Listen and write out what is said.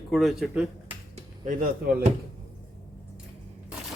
കൂടെ വെച്ചിട്ട് അതിനകത്ത് വെള്ളം ഒഴിക്കും.